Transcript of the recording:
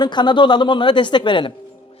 Kanadı olalım, onlara destek verelim.